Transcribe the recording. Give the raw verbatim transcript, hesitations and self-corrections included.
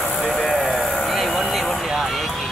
नहीं, only only हाँ एक ही।